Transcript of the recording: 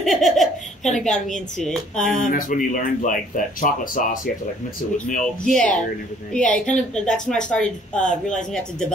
Kind of got me into it. And that's when you learned like that chocolate sauce, you have to like mix it with milk, sugar, and everything. Yeah, that's when I started realizing you have to develop.